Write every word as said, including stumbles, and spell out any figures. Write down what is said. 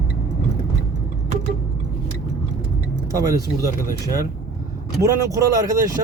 Tabelası burada arkadaşlar. Buranın kuralı arkadaşlar.